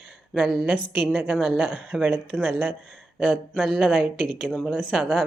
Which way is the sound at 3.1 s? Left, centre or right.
Right.